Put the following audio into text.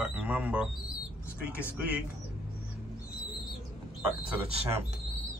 Black Mamba. Squeaky squeak. Back to the champ.